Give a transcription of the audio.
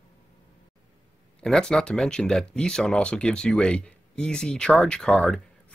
And that's not to mention that Nissan also gives you a easy charge card.